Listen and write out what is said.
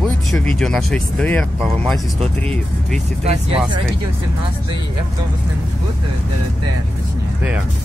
Будет еще видео на 6ТР по ВМАЗе 103 203 с маской. Я вчера видел 17-й автобусный маршрут, ТР, точнее. ТР.